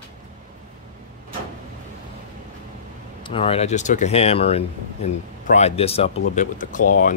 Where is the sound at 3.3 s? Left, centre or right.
Centre.